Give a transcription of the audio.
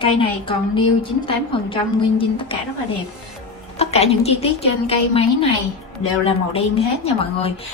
Cây này còn new 98% nguyên zin, tất cả rất là đẹp. Tất cả những chi tiết trên cây máy này đều là màu đen hết nha mọi người.